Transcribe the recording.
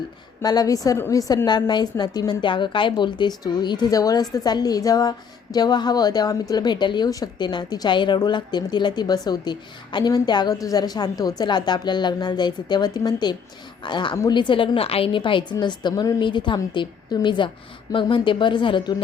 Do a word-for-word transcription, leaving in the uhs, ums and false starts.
मला विसर विसरणार नाहीस ना? ती म्हणते, अगं काय बोलतेस तू, इथे जवळच तर चालली, जेव्हा जेव्हा हवं तेव्हा मी तुला भेटायला येऊ शकते ना. तिची आई रडू लागते. मग तिला ती बसवते आणि म्हणते, अगं तू जरा शांत हो, चला आता आपल्याला लग्नाला जायचं. तेव्हा ती म्हणते, मुलीचं लग्न आईने पाहायचं नसतं, म्हणून मी इथे थांबते, तुम्ही जा. मग म्हणते, बरं झालं तू.